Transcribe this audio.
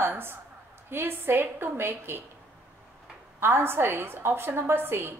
He is said to make a. Answer is option number C.